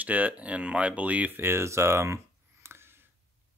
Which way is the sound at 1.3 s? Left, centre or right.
Right.